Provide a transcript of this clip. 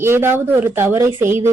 ஏதாவது ஒரு தவறை செய்து